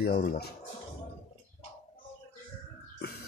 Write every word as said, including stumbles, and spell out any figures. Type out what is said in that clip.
Yavrular.